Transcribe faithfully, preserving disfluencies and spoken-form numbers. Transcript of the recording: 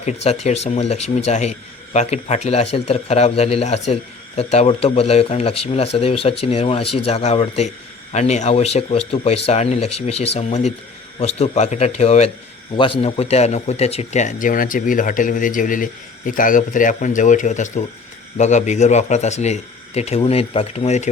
पाकिटचा थेट संबंध लक्ष्मीचा आहे. पाकिट फाटलेलं असेल तर, खराब झालेलं असेल तर ताबडतोब बदलावे, कारण लक्ष्मीला सदैव स्वच्छ, निर्मळ अशी जागा आवडते. आणि आवश्यक वस्तू, पैसा आणि लक्ष्मीशी संबंधित वस्तू पाकिटात ठेवाव्यात. उगाच नको त्या नको त्या चिठ्ठ्या, जेवणाचे बिल, हॉटेलमध्ये जेवलेले हे कागदपत्रे आपण जवळ ठेवत असतो. बघा, बिगर वापरात असले ते ठेवू नयेत, पाकिटमध्ये ठेव.